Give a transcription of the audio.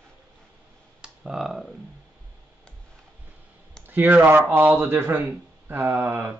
Here are all the different